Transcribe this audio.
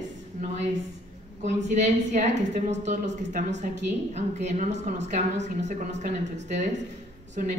No es coincidencia que estemos todos los que estamos aquí, aunque no nos conozcamos y no se conozcan entre ustedes. Su